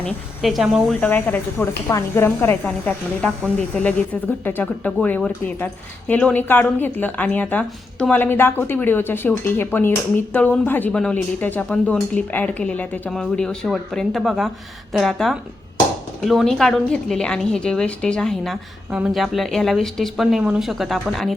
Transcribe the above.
त्याच्यामुळे उलटं काय करायचं, थोडंसं पाणी गरम करायचं आणि त्यातमध्ये टाकून द्यायचं. लगेचच घट्टच्या घट्ट गोळेवरती येतात. हे लोणी काढून घेतलं आणि आता तुम्हाला मी दाखवते व्हिडिओच्या शेवटी हे पनीर मी तळून भाजी बनवलेली, त्याच्या पण 2 क्लिप ॲड केलेल्या आहे, त्याच्यामुळे व्हिडिओ शेवटपर्यंत बघा. तर आता लोणी काढून घेतलेले आणि हे जे वेस्टेज आहे ना, म्हणजे आपल्या याला वेस्टेज पण नाही म्हणू शकत आपण आणि.